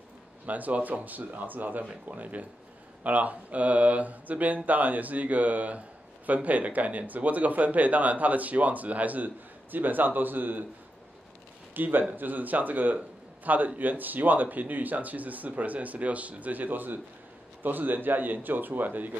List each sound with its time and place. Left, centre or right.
0.5 s speech: right
11.7 s speech: right